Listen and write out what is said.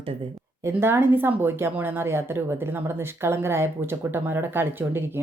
എന്താണ് ഇനി സംഭവിക്കാൻ പോണതെന്ന് അറിയാത്ത രൂപത്തിൽ നമ്മുടെ നിഷ്കളങ്കരായ പൂച്ചക്കുട്ടന്മാരോടെ കളിച്ചുകൊണ്ടിരിക്കുകയാണ്.